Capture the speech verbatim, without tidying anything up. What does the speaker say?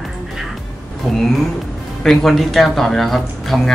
บ้างนะคะ ผมเป็นคนที่แก้มตอบอยู่แล้วครับทำงาน